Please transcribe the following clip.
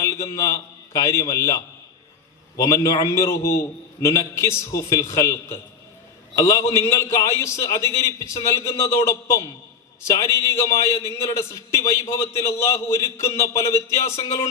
നൽകുന്ന കാര്യമല്ല. വമൻ നുഅമ്മിറുഹു നുനക്കിസ്ഹു ഫിൽ ഖൽഖ്. അള്ളാഹു നിങ്ങൾക്ക് ആയുസ് അധികരിപ്പിച്ച് നൽകുന്നതോടൊപ്പം ശാരീരികമായ നിങ്ങളുടെ സൃഷ്ടി വൈഭവത്തിൽ അള്ളാഹു ഒരുക്കുന്ന പല വ്യത്യാസങ്ങളുണ്ട്.